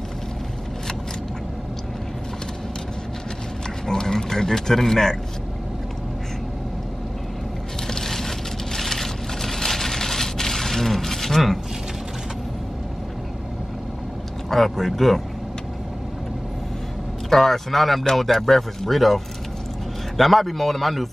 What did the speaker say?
Well, let me take this to the neck. That's pretty good. All right, so now that I'm done with that breakfast burrito, that might be more than my new